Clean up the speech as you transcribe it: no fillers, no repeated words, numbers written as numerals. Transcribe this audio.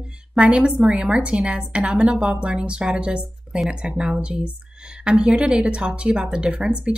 My name is Maria Martinez, and I'm an Evolved Learning Strategist with Planet Technologies. I'm here today to talk to you about the difference between